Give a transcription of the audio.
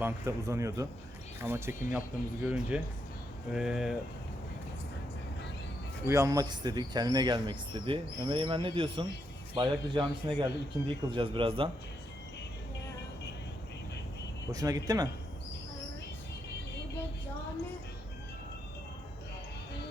Bankta uzanıyordu. Ama çekim yaptığımızı görünce uyanmak istedi, kendine gelmek istedi. Ömer Eymen, ne diyorsun? Bayraklı Camisi'ne geldik. İkindiyi kılacağız birazdan. Hoşuna gitti mi? Evet. Burada cami.